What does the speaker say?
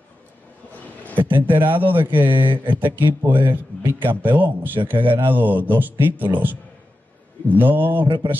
Está enterado de que este equipo es bicampeón, o sea que ha ganado dos títulos. No representa.